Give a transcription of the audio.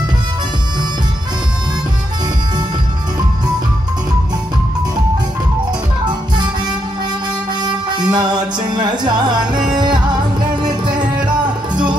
नाच न जाने आंगन तेरा तू।